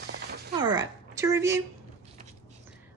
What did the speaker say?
All right, to review.